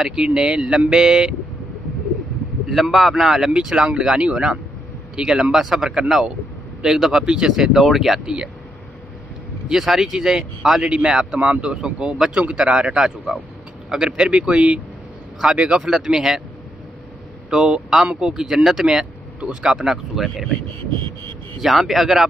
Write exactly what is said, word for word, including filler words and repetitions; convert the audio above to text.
Market ने लंबे लंबा अपना लंबी छलांग लगानी हो ना, ठीक है, लंबा सफ़र करना हो तो एक दफ़ा पीछे से दौड़ के आती है। ये सारी चीज़ें ऑलरेडी मैं आप तमाम दोस्तों को बच्चों की तरह रटा चुका हूँ। अगर फिर भी कोई ख्वाब गफलत में है तो आमको की जन्नत में है तो उसका अपना कसूर है। फिर भाई यहाँ पे अगर आप।